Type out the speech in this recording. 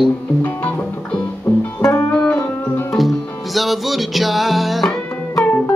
'Cause I'm a voodoo child.